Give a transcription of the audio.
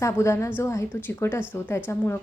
साबुदाणा जो आहे तो चिकट असतो, त्याच्यामुळं.